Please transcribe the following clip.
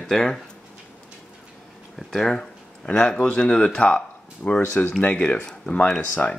Right there, right there, and that goes into the top where it says negative, the minus sign.